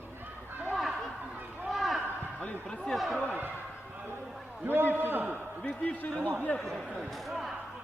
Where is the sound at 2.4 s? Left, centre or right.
Left.